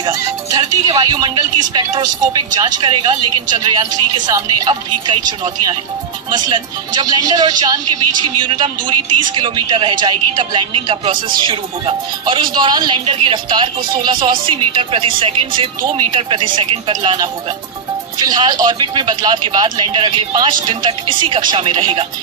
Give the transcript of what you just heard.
धरती के वायुमंडल की स्पेक्ट्रोस्कोपिक जांच करेगा, लेकिन चंद्रयान 3 के सामने अब भी कई चुनौतियां हैं। मसलन, जब लैंडर और चांद के बीच की न्यूनतम दूरी 30 किलोमीटर रह जाएगी तब लैंडिंग का प्रोसेस शुरू होगा और उस दौरान लैंडर की रफ्तार को 1680 मीटर प्रति सेकंड से 2 मीटर प्रति सेकंड पर लाना होगा। फिलहाल ऑर्बिट में बदलाव के बाद लैंडर अगले 5 दिन तक इसी कक्षा में रहेगा।